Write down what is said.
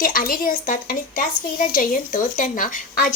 ते आलेले असतात आणि त्याच वेळेला जयंत त्यांना आजी.